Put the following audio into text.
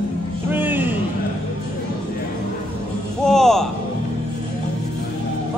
3, 4.